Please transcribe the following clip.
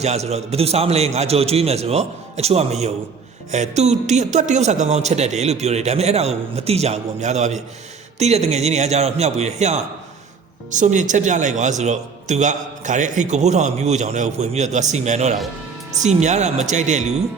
ကြဆိုတော့ဘယ်သူစားမလဲငါကြော်ကျွေးမယ်ဆိုတော့အချို့ကမယုံဘူး။အဲသူတွတ်တရုတ်စာကောင်းကောင်းချက်တတ်တယ်လို့ပြောတယ်ဒါပေမဲ့အဲ့ဒါကိုမသိကြဘူးပေါ့။များသောအားဖြင့်သိတဲ့သူငယ်ချင်းတွေကကြတော့မြှောက်ပေးတယ်ဟဲ့ဆိုမြင်ချက်ပြလိုက်ကွာဆိုတော့သူကခါတဲ့အဲ့ကိုဖိုးထောင်မီးဖိုချောင်ထဲကိုဝင်ပြီးတော့သူကစီမံတော့တာပေါ့။ဆီများတာမကြိုက်တဲ့လူ။